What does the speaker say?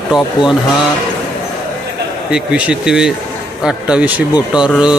Top one हा 2100 ते 2800 बोटावर.